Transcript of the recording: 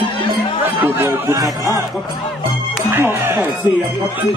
ผู้มวยคุณภาพครับ ล็อกไม่เสียบครับ